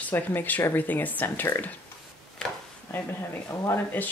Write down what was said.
So I can make sure everything is centered. I've been having a lot of issues.